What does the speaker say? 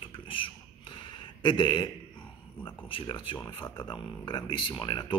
Più nessuno. Ed è una considerazione fatta da un grandissimo allenatore.